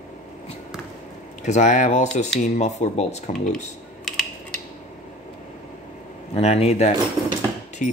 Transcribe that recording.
Because I have also seen muffler bolts come loose. And I need that T.